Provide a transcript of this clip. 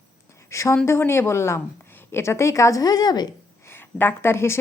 সন্দেহ নিয়ে বললাম, এটাতেই কাজ হয়ে যাবে? ডাক্তার হেসে।